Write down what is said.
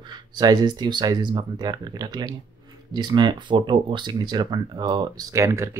Sizes थी उस sizes में अपन तैयार करके रख लेंगे, जिसमें फ़ोटो और सिग्नेचर अपन स्कैन करके।